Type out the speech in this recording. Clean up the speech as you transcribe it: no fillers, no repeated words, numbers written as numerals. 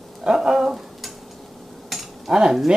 Uh-oh. I done